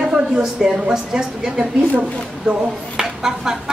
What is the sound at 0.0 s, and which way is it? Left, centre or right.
A woman's voice, centre.